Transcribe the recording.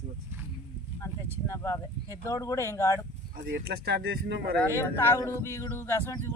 అంతే, చిన్న బాబే, పెద్దోడు కూడా ఏం కాడు. అది ఎట్లా స్టార్ట్ చేసిందో మరి? ఏం తాగుడు బీగుడు అసలు.